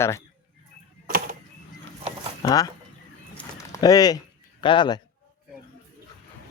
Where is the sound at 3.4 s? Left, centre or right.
Centre.